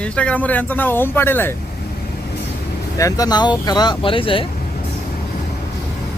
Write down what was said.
इंस्टाग्रामवर यांचं नाव ओम पाटील आहे, त्यांचं नाव खरा परेश आहे.